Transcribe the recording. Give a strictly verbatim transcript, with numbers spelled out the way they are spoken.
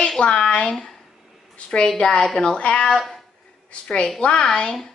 Straight line, straight diagonal out, straight line.